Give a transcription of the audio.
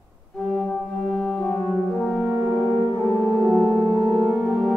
(no speech)